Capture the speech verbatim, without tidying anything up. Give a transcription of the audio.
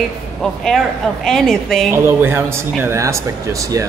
Of air, of anything. Although we haven't seen that aspect just yet.